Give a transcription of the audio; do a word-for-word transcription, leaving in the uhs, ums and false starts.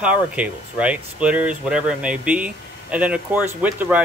Power cables, right? Splitters, whatever it may be. And then of course with the rider